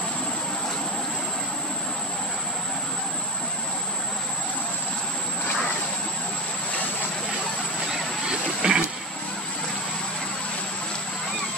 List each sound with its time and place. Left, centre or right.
8.3 s vehicle: right